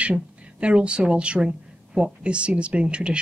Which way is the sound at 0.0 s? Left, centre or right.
Right.